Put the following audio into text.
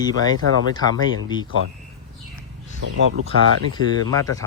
ไหมถ้าเราไม่ทำให้อย่างดีก่อน ส่งมอบลูกค้านี่คือมาตรฐาน